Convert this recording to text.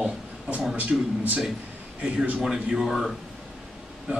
A former student and say, hey, here's one of your